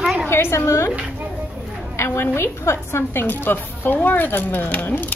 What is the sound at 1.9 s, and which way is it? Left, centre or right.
A woman's voice, left.